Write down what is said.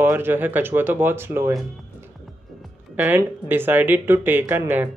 और जो है कछुआ तो बहुत स्लो है। And decided to take a nap.